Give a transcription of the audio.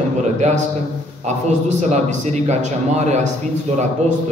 Împărătească a fost dusă la Biserica cea Mare a Sfinților Apostoli.